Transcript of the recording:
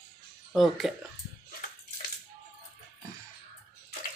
Okay.